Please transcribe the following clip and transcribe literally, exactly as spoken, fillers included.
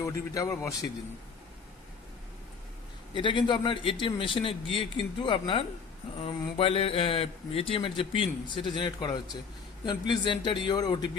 ওটিপিটা আবার বসিয়ে দিন। এটা কিন্তু আপনার এটিএম মেশিনে গিয়ে কিন্তু আপনার মোবাইলের এটিএম এর যে পিন, সেটা জেনারেট করা হচ্ছে। যেমন "Please enter your O T P."